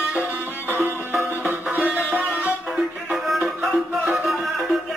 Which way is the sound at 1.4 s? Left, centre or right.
Right.